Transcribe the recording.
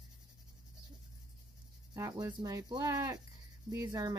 That was my black. These are my